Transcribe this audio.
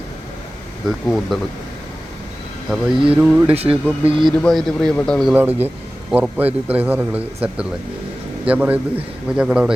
ഇത് കൂന്തൾ. അപ്പോൾ ഈ ഒരു ഡിഷ് ഇപ്പം മീനുമായിട്ട് പ്രിയപ്പെട്ട ആളുകളാണെങ്കിൽ ഉറപ്പായിട്ടും ഇത്രയും സാധനങ്ങൾ സെറ്റല്ലേ. ഞാൻ പറയുന്നത് ഇപ്പം ഞങ്ങളുടെ അവിടെ.